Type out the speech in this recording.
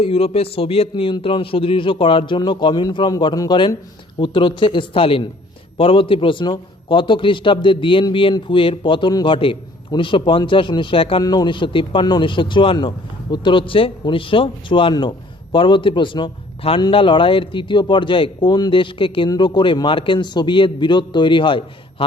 ইউরোপে সোভিয়েত নিয়ন্ত্রণ সুদৃঢ় করার জন্য কমিউনিফর্ম গঠন করেন? উত্তর হচ্ছে স্তালিন। পরবর্তী প্রশ্ন, কত খ্রিস্টাব্দে দিয়েন বিয়েন ফুয়ের পতন ঘটে? 1950, 1951, 1953, 1954। উত্তর হচ্ছে 1954। পরবর্তী প্রশ্ন, ঠান্ডা লড়াইয়ের তৃতীয় পর্যায়ে কোন দেশকে কেন্দ্র করে মার্কিন সোভিয়েত বিরোধ তৈরি হয়?